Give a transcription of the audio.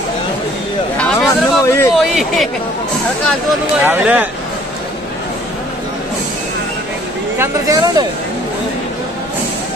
പോയി. കാലത്ത് വന്നു പോയി. രാവിലെ. ചന്ദ്രശേഖരനുണ്ട്.